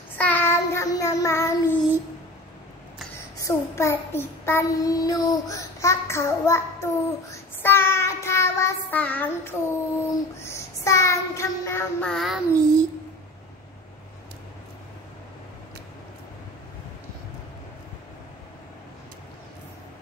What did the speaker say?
Saṅghaṃ namāmi. Supaṭipanno bhagavato sāvakasaṅgho, saṅghaṃ namāmi.